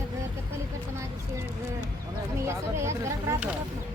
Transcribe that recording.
घर, ते पलीकडचं माझं शेड घर, आम्ही या सगळं याच घरात राहत होतो ना.